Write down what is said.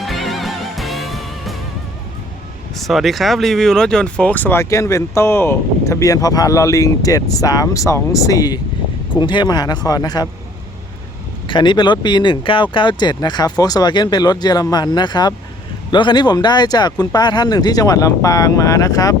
สวัสดีครับ รีวิวรถยนต์ Volkswagen Vento ทะเบียนพพานลอลิง 7324 กรุงเทพมหานครนะครับ คันนี้เป็นรถปี 1997 นะครับ Volkswagen เป็นรถเยอรมันนะครับ รถคันนี้ผมได้จากคุณป้าท่านหนึ่งที่จังหวัดลำปางมานะครับ